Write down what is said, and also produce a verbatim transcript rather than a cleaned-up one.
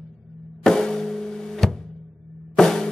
(no speech)